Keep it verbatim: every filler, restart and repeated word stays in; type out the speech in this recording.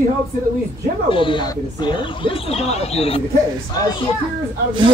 She hopes that at least Gemma will be happy to see her. This does not appear to be the case, as she appears out of